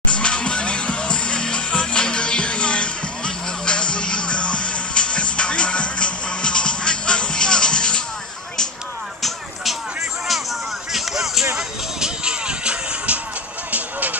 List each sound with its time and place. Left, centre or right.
0.1 s music: left
10.9 s music: centre; by 13.2 s right
13.7 s music: right